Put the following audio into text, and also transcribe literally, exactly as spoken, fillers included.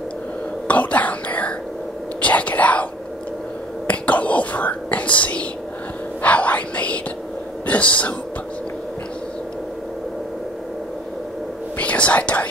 Go down there, check it out, and go over and see how I made this soup. Because I tell